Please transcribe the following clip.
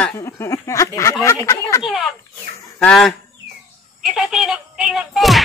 Ha? Kita sinog tingog to.